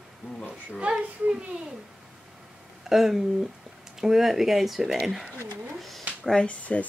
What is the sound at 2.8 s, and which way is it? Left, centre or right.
Speech, centre.